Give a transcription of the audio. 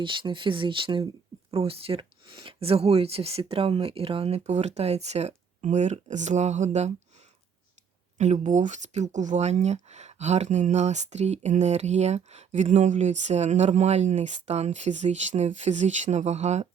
Фізичний простір, загоюються всі травми і рани, повертається мир, злагода, любов, спілкування, гарний настрій, енергія, відновлюється нормальний стан фізичний, фізична вага.